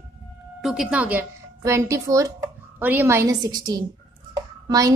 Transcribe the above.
2 कितना हो गया 24 और ये -16।